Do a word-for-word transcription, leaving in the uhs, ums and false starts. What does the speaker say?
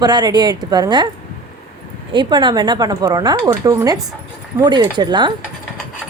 சூப்பராக ரெடி ஆகிடுத்து பாருங்கள். இப்போ நம்ம என்ன பண்ண போகிறோன்னா ஒரு டூ மினிட்ஸ் மூடி வச்சிடலாம்.